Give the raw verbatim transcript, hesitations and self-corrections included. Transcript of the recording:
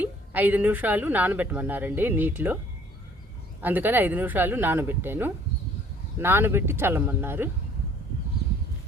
ఐదు నిమిషాలు నానబెట్టమన్నారండి నీటిలో, అందుకని ఐదు నిమిషాలు నానబెట్టాను. నానబెట్టి చల్లమన్నారు.